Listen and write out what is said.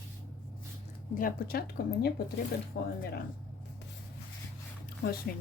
Для початку мені потрібен фоаміран. Ось він.